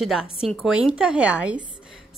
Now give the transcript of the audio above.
Te dá R$ 50.